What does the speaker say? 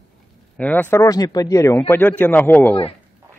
Осторожней по дереву, он упадет тебе на голову.